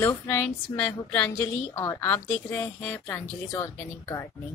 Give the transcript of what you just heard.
Hello friends, मैं हूँ प्रांजलि और आप देख रहे हैं प्रांजलि's ऑर्गेनिक गार्डनिंग।